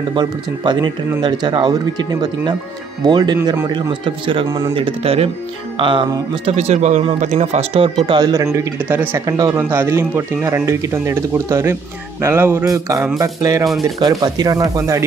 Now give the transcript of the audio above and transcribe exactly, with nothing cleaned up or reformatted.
ரெண்டு பால் பிடிச்சி பதினெட்டு ரன் வந்து அடித்தார். அவர் விக்கெட்டையும் பார்த்தீங்கன்னா போல்டுங்கிற முறையில் முஸ்தபிசுர் ரஹ்மான் வந்து எடுத்துட்டார். முஸ்தபிசுர் ரஹ்மான் பார்த்தீங்கன்னா ஃபஸ்ட் ஓவர் போட்டு அதில் ரெண்டு விக்கெட் எடுத்தார். செகண்ட் ஓவர் வந்து அதுலேயும் பார்த்தீங்கன்னா ரெண்டு விக்கெட் வந்து எடுத்து கொடுத்தாரு. நல்லா ஒரு கம்பேக் பிளேயராக வந்திருக்காரு. பத்திரானாக்கு வந்து அடி.